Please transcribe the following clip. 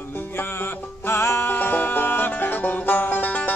Hallelujah, I found the one.